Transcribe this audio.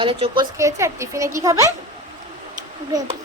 তাহলে চোকোস খেয়েছে, আর টিফিনে কি খাবে? গ্রেপস।